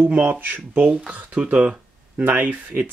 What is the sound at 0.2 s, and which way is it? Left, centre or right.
Speech, right.